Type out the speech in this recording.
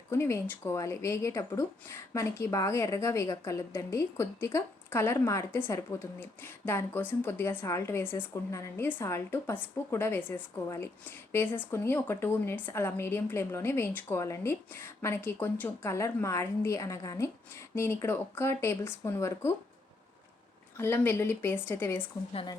వేయించుకోవాలి. వేగేటప్పుడు మనకి బాగా ఎర్రగా వేగక్కర్లేదండి, కొద్దిగా కలర్ మారితే సరిపోతుంది. దానికోసం కొద్దిగా సాల్ట్ వేసేసుకుంటున్నానండి. సాల్ట్, పసుపు కూడా వేసేసుకోవాలి. వేసేసుకుని ఒక 2 మినిట్స్ అలా మీడియం ఫ్లేమ్లోనే వేయించుకోవాలండి. మనకి కొంచెం కలర్ మారింది అనగానే నేను ఇక్కడ 1 టేబుల్ స్పూన్ వరకు అల్లం వెల్లుల్లి పేస్ట్ అయితే వేసుకుంటున్నానండి.